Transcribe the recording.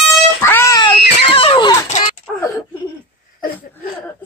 Oh no!